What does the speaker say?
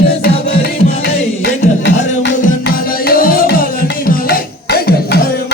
சபரிமலை, எங்கள் ஆறுமுகன் மலையோ பழனி மலை, எங்கள்.